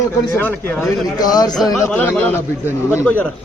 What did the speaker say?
నేను నికార్సైన తెలంగాణ బిడ్డని.